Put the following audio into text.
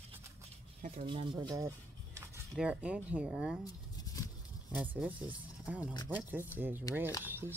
I have to remember that they're in here. Yes, this is, I don't know what this is, red.